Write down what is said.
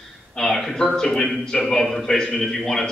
Convert to above replacement if you wanted.